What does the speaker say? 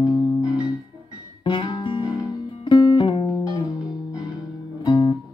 (no speech)